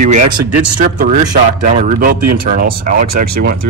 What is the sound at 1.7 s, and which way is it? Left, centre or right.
Speech, right.